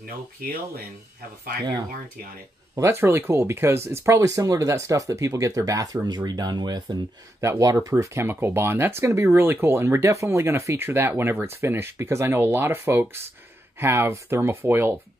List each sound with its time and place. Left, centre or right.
2.8 s speech: right
4.2 s speech: right
7.3 s speech: right